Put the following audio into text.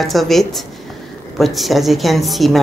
Of it, but as you can see, my